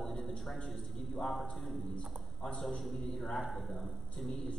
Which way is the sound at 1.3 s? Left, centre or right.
Centre.